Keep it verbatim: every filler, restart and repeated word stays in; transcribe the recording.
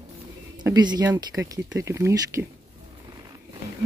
Обезьянки какие-то или мишки.